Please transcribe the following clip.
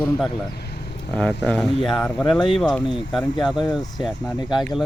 करून टाकला. आता आणि ह्या हरभऱ्यालाही भाव नाही, कारण की आता शासनाने काय केलं.